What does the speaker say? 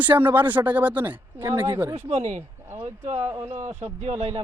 সে আপনি 1200 টাকা বেতনে কেমনে কি করে? পুষবনি ওই তো অন্য সবজিও লাইলাম।